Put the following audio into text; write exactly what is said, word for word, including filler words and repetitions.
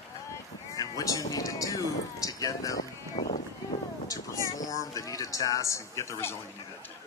And what you need to do to get them to perform the needed tasks and get the result you need them to.